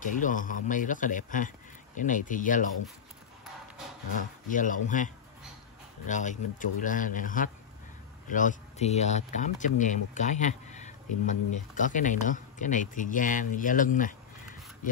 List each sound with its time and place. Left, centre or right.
0.0 s speech: left
4.5 s speech: left